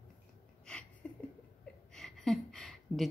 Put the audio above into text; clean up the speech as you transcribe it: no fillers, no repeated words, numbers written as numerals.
Dia.